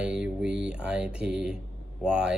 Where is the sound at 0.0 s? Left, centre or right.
Centre.